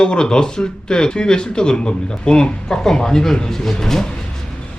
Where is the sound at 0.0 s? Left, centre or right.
Left.